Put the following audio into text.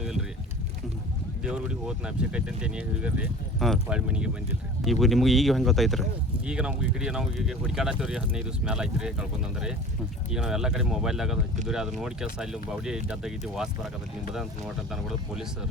ಇಲ್ರಿ. ದೇವ್ರ ಗುಡಿಗೆ ಹೋತ್ ಅಭಿಷೇಕ ಐತೆ ಅಂತ ಏನೇ ಹೇಳಿದ್ರಿ. ಹೊಳ್ಳಿ ಮನೆಗೆ ಬಂದಿಲ್ರಿ. ಈಗ ನಿಮ್ಗೆ ಈಗ ಹೆಂಗೆ ಗೊತ್ತಾಯ್ತು ರೀ? ಈಗ ನಮ್ಗೆ ಈ ಕಡೆ ನಾವು ಈಗ ಹುಡುಕಾಡತ್ತೀವ್ರಿ. 15 ದಿವ್ಸ ಮೇಲೆ ಐತ್ರಿ ಕಳ್ಕೊಂಡಂದ್ರಿ. ಈಗ ನಾವು ಎಲ್ಲ ಕಡೆ ಮೊಬೈಲ್ದಾಗ ಅದು ಹಾಕಿದ್ರಿ. ಅದು ನೋಡಿ ಕೆಲಸ ಅಲ್ಲಿ ಒಂದು ಬಾವಡಿ ಡೆತ್ ಆಗೈತಿ, ವಾಸ ಬರಕತ್ತೈತಿ ನಿಮ್ಮದ ಅಂತ ನೋಡ್ರಿ ಅಂತ ಅನ್ಬಿಡು ಪೊಲೀಸ್.